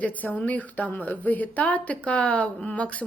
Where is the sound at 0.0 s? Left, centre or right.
Left.